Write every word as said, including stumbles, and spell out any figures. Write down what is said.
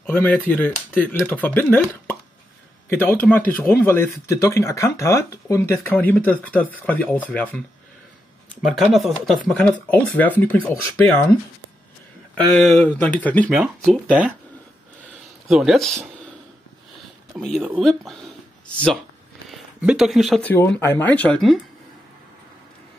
Und wenn man jetzt hier den, den Laptop verbindet, geht er automatisch rum, weil er jetzt das Docking erkannt hat, und jetzt kann man hiermit das, das quasi auswerfen. Man kann das, das, man kann das Auswerfen übrigens auch sperren. Äh, dann geht's halt nicht mehr. So, da. So, und jetzt. So. Mit Dockingstation einmal einschalten.